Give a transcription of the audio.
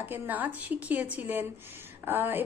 তাকে নাচ শিখিয়েছিলেন।